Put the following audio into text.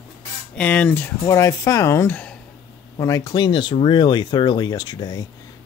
And what I found when I cleaned this really thoroughly yesterday